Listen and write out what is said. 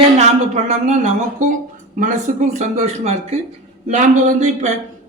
நாம் பண்ணோம்னா நமக்கும் மனசுக்கும் சந்தோஷமாக இருக்குது. நாம் வந்து இப்போ.